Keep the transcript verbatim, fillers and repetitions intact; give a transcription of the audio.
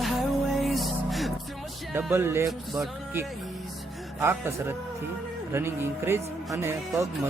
Double leg butt kick. આ કસરતથી running increase અને પગ.